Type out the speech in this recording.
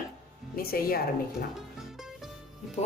நீ செய்ய ஆரம்பிக்கலாம். இப்போது.